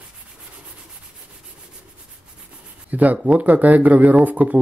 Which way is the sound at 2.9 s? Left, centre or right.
Right.